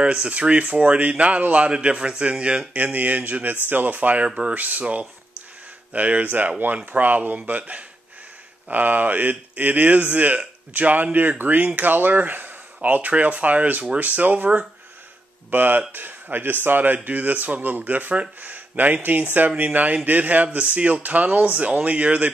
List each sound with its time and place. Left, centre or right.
0.0 s speech: right
2.7 s speech: right